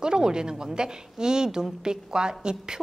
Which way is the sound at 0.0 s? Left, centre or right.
Centre.